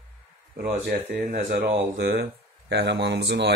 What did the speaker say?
Müraciəti nəzərə aldı. Qəhrəmanımızın.